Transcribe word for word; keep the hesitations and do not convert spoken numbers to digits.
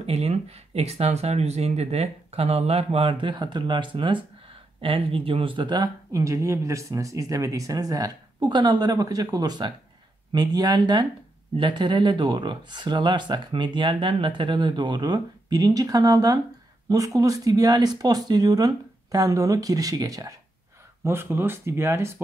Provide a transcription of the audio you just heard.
Elin ekstansör yüzeyinde de kanallar vardı, hatırlarsınız. El videomuzda da inceleyebilirsiniz izlemediyseniz eğer. Bu kanallara bakacak olursak medialden laterale doğru sıralarsak, medialden laterale doğru birinci kanaldan musculus tibialis posterior'un tendonu kirişi geçer. Musculus tibialis.